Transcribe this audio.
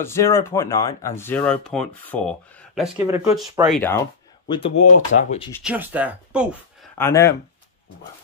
0.9 and 0.4. Let's give it a good spray down with the water, which is just there. Boof! And